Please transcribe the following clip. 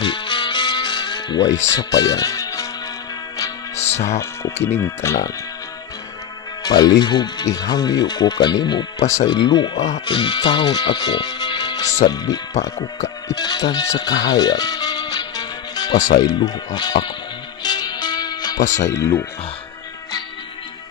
Way sapayan. Sa ko kining tanan. Palihog ihangyo ko kanimo, pasaylua intawon ako sa di pa ako kaiptan sa kahayag. Pasaylua ako. Pasaylua.